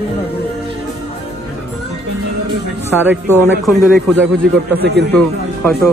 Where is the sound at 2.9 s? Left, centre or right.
Centre.